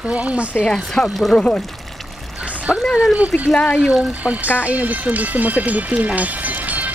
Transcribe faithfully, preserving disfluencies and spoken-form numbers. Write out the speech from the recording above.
Ito ang masaya sa abroad. Pag naalala mo bigla yung pagkain na gusto-gusto mo sa Pilipinas,